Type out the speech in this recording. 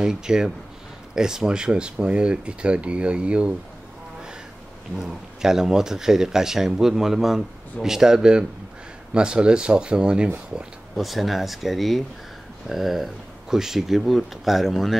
که اسماش و اسمای ایتالیایی و کلمات خیلی قشنگ بود، مال من بیشتر به مسائل ساختمانی می‌خورد. حسین عسگری کشتیگیر بود، قهرمان.